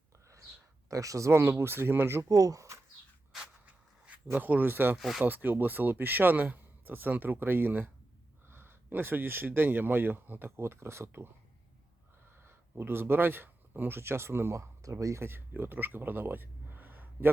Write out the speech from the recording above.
Так що з вами був Сергій Манжуков. Знаходжуся в Полтавській області, село Піщане, це центр України. І на сьогоднішній день я маю отаку от красоту. Буду збирати, тому що часу нема. Треба їхати його трошки продавати.